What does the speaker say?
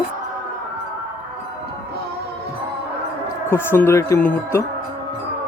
খুব সুন্দর একটি মুহূর্ত।